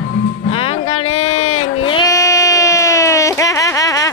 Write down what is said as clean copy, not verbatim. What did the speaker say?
Ang galing! Yay!